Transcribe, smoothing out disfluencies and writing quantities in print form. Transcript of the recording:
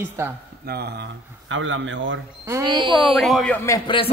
No, habla mejor. Pobre. Obvio, me expreso.